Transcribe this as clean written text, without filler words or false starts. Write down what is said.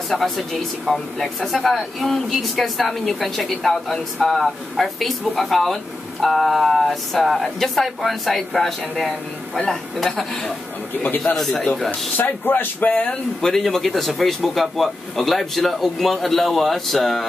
Saka sa JC Complex. At saka yung gig schedules namin, you can check it out on our Facebook account. Just type on Side Crush and then wala. Makita na dito. Side Crush. Side Crush Band. Pwede nyo makita sa Facebook kapwa. Og live sila ugmang adlaw sa